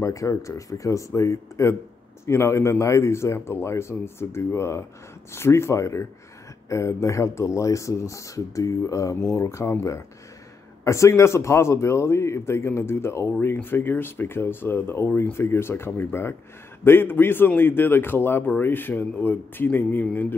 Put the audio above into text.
Characters, because you know, in the 90s they have the license to do Street Fighter, and they have the license to do Mortal Kombat. I think that's a possibility if they're gonna do the O-ring figures, because the O-ring figures are coming back. They recently did a collaboration with Teenage Mutant Ninja